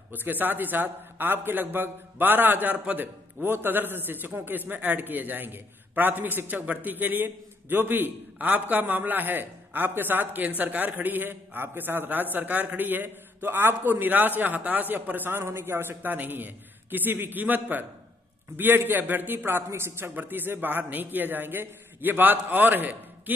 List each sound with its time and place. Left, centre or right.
0.1 s a man's voice: right